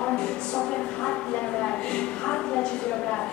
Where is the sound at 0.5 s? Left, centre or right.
Centre.